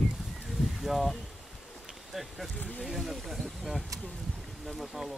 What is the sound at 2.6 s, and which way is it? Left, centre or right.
Speech, left.